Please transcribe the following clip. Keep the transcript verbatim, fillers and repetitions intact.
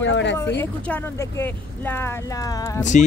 Ahora sí. Escucharon de que la, la Sí.